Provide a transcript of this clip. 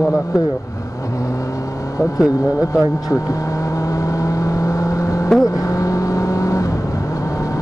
When I fell. I tell you, man, that thing tricky. But